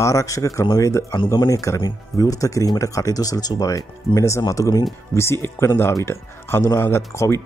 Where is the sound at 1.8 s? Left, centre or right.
Left.